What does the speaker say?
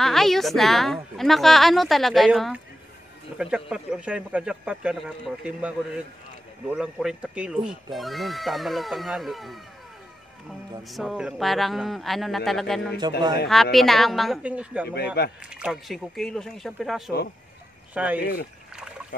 Ayos na. Maka ano talaga, no? Naka-jackpot, or say maka-jackpot ka, nakatimbang ko diri doon lang 40 kilos. Tama lang tanghali. So, parang ano na talaga nun. Happy na ang mga Malaking isda, mga Iba-iba. Pag 5 kilos ang isang piraso. Size.